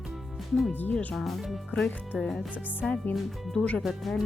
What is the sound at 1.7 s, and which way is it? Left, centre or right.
Speech, left.